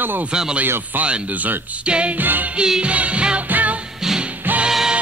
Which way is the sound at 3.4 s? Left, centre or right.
Right.